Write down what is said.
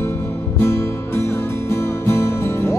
(no speech)